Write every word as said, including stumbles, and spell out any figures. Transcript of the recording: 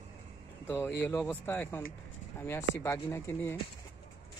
তো এই হলো অবস্থা। এখন আমি আসছি বাগিনাকে নিয়ে।